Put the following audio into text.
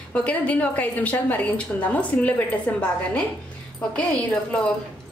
ఓకేనా, దీన్ని ఒక 5 నిమిషాలు మరిగించుకుందాము. సిమ్లో పెట్టేసాం బాగానే. ఓకే, ఈ లోపల.